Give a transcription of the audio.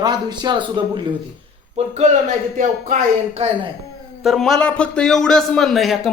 राधू शाळा सुद्धा बोलली होती, पण कळलं नाही की त्या काय आहे आणि काय नाही. तर मला फक्त एवढंच म्हणणं आहे ह्या.